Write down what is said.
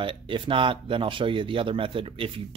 If not, then I'll show you the other method. If you